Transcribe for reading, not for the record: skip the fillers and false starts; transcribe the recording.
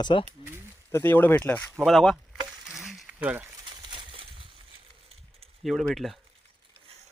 असं तर ते एवढं भेटलं. बाबा दाखवा, हे बघा, एवढं भेटलं.